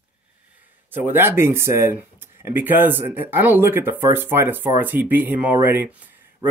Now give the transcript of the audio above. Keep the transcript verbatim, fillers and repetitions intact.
So with that being said, and because I don't look at the first fight as far as he beat him already.